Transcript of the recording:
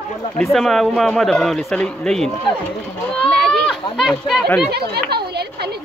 لسه ما دفنوا، لسه لين. هل.